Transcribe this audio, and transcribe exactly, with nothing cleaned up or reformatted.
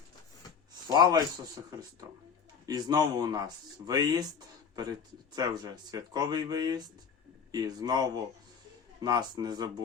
Слава Ісусу Христу! І знову у нас виїзд. Перед... Це вже святковий виїзд. І знову нас не забули.